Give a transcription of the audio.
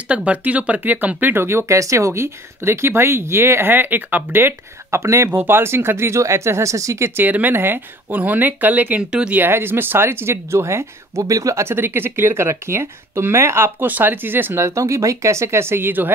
तक भर्ती जो प्रक्रिया कंप्लीट होगी वो कैसे होगी। तो देखिए भाई, ये है एक अपडेट। अपने भोपाल सिंह खत्री जो HSSC के चेयरमैन हैं, उन्होंने कल एक इंटरव्यू दिया है जिसमें सारी चीजें जो हैं वो बिल्कुल अच्छे तरीके से क्लियर कर रखी हैं। तो मैं आपको सारी चीजें समझा देता हूं कि भाई कैसे कैसे ये जो है।